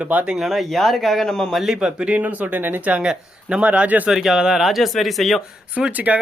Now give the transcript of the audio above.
பார்த்தீங்கன்னா யாருக்காக நம்ம மல்லி இப்போ பிரியணும்னு சொல்லிட்டு நினைச்சாங்க? நம்ம ராஜேஸ்வரிக்காக தான். ராஜேஸ்வரி செய்யும் சூழ்ச்சிக்காக.